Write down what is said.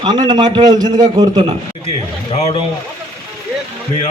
అన్నని మాట్లాడాల్సిందిగా కోరుతున్నా. రావడం. మీ.